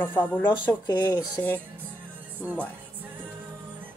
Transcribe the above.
Lo fabuloso que es, ¿eh? Bueno.